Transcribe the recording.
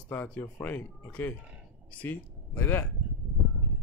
Start your frame. Okay, see, like that.